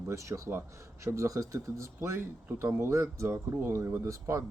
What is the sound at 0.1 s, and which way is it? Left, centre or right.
Speech, right.